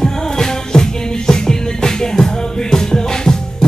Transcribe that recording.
Shaking it, shaking it, take it high, bring it low.